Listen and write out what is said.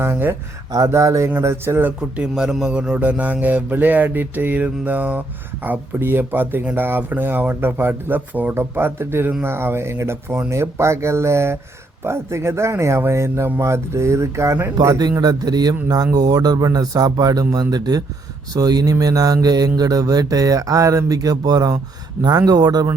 நாங்கள் அதால் எங்களோட செல்லக்குட்டி மருமகனோட நாங்கள் விளையாடிட்டு இருந்தோம். அப்படியே பார்த்தீங்கன்னா அவனு அவன்கிட்ட பாட்டில் ஃபோனை பார்த்துட்டு இருந்தான். அவன் எங்களோட ஃபோனே பார்க்கல. பார்த்துங்க தானே அவன் என்ன மாதிரி இருக்கான்னு பார்த்தீங்கன்னா தெரியும். நாங்கள் ஆர்டர் பண்ண சாப்பாடும் வந்துட்டு. ஸோ இனிமேல் நாங்கள் எங்களோட வேட்டையை ஆரம்பிக்க போகிறோம். நாங்கள் ஆர்டர் பண்ண.